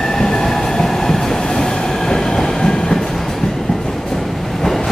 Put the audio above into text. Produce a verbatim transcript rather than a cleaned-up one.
(no speech)